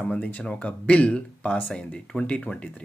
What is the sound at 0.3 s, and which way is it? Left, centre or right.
Speech, centre.